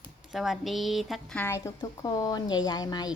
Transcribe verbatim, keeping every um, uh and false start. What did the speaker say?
สวัสดีทักทายทุกๆคนยายๆมาอีก